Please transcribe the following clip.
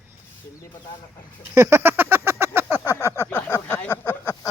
Hindi pa tana. Klaro kayo.